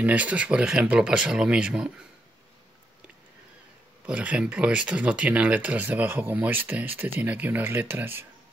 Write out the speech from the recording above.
En estos, por ejemplo, pasa lo mismo. Por ejemplo, estos no tienen letras debajo como este. Este tiene aquí unas letras.